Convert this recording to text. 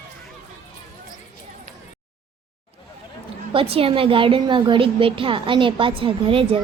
પછી અમે ગાર્ડનમાં ઘડીક બેઠા અને પાછા ઘરે જવા.